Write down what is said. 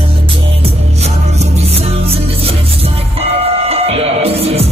Yeah.